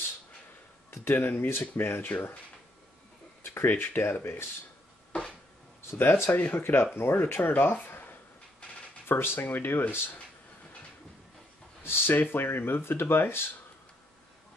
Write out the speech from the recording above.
The Denon Music Manager to create your database. So that's how you hook it up. In order to turn it off, first thing we do is safely remove the device.